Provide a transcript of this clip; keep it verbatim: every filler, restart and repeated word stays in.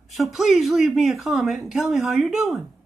So please leave me a comment and tell me how you're doing.